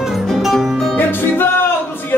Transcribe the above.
Entre fidalgos e